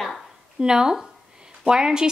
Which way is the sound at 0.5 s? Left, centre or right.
Centre.